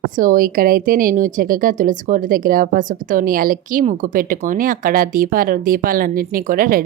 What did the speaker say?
So ఇక్కడైతే నేను చక్కగా తులసికోట దగ్గర పసుపుతోని అలికి ముగ్గు పెట్టుకొని అక్కడ దీపాలన్నింటినీ కూడా రెడీ.